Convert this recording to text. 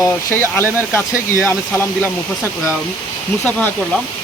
সেই আলেমের কাছে গিয়ে আমি সালাম দিলাম, মুসাফাহা করলাম।